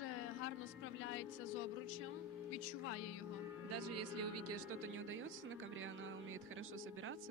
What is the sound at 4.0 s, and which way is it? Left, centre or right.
Speech, right.